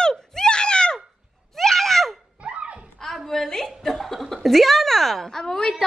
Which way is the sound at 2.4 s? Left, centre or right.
Right.